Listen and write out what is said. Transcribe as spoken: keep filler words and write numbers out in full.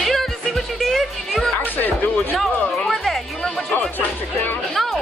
You not just see what you did? You, you remember I said do what you love. no, Before that, you remember what you did? oh, Turn the camera? No.